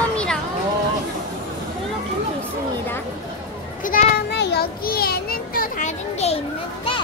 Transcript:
껌이랑 헬로키티 있습니다. 그 다음에 여기에는 또 다른 게 있는데.